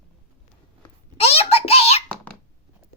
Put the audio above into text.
Ayı bakayım.